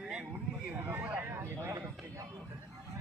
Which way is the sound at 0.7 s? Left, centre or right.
Right.